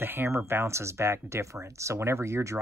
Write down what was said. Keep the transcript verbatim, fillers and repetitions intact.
The hammer bounces back different. So whenever you're driving